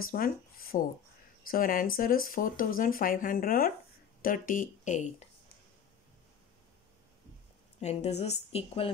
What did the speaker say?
1, 4. So our answer is 4538. And this is equal.